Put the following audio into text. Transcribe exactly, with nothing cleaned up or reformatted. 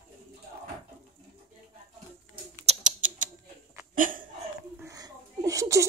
Just.